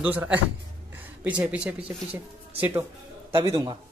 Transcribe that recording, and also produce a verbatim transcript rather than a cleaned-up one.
दूसरा पीछे पीछे पीछे पीछे सीटो, तभी दूंगा।